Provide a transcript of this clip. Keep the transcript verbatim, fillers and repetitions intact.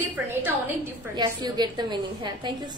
Different, এটা অনেক different. Yes, you get the meaning. হ্যাঁ, thank you.